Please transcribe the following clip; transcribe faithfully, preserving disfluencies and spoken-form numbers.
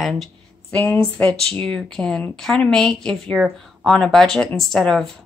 And things that you can kind of make if you're on a budget instead of